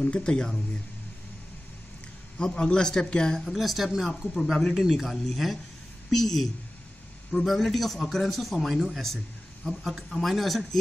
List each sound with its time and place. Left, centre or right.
0.0 s speech: centre
2.3 s speech: centre
3.5 s a man's voice: centre